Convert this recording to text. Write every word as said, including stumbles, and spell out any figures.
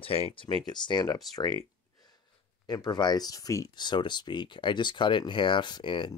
Tank to make it stand up straight. Improvised feet, so to speak. I just cut it in half and